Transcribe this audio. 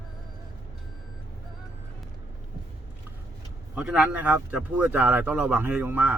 เพราะฉะนั้นนะครับจะพูดจะอะไรต้องระวังให้มาก